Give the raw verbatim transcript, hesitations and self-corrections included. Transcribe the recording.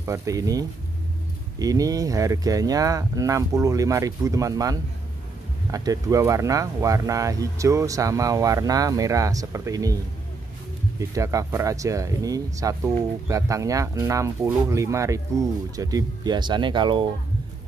Seperti ini. Ini harganya enam puluh lima ribu teman-teman. Ada dua warna, warna hijau sama warna merah seperti ini. Beda cover aja. Ini satu batangnya enam puluh lima ribu. Jadi biasanya kalau